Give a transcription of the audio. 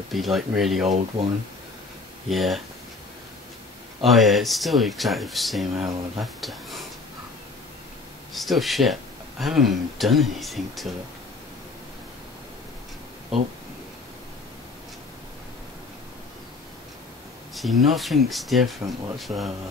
Be like really old one. Yeah. Oh yeah, it's still exactly the same how I left it. Still shit. I haven't even done anything to it. Oh. See, nothing's different whatsoever.